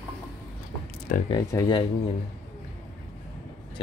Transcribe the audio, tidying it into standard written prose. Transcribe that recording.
Từ cái sợi dây cũng nhìn.